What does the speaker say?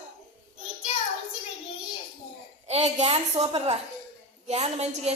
ఏ gain super రా, gain మంచిగా.